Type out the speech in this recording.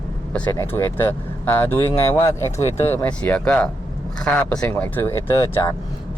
เปอร์เซ็นต์ actuator ดูยังไงว่า actuator ไม่เสียก็ค่าเปอร์เซ็นต์ของ actuator จาก